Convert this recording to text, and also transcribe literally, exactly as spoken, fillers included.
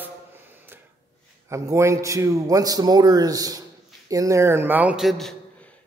I'm going to, once the motor is in there and mounted,